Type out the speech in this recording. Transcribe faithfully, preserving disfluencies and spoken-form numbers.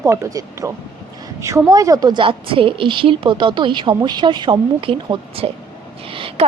পটচিত্র। সময় যত যাচ্ছে, এই শিল্প ততই সমস্যার সম্মুখীন হচ্ছে।